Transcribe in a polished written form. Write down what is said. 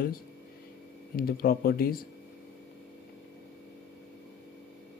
In the properties.